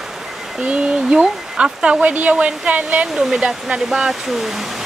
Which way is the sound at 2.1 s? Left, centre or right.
Right.